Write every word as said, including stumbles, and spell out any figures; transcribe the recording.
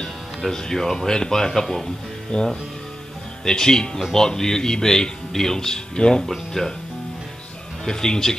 Does the job. I had to buy a couple of them. Yeah. They're cheap. I bought the eBay deals, you Yeah. know, but uh, fifteen, sixteen.